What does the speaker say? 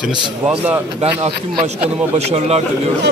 Valla ben Akgün Başkanıma başarılar diliyorum.